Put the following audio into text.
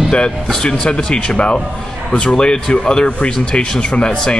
That the students had to teach about was related to other presentations from that same